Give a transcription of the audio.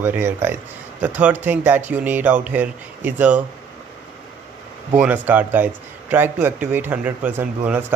Over here guys. The third thing that you need out here is a bonus card guys. Try to activate 100% bonus.